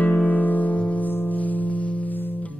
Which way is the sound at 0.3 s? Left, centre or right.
Left.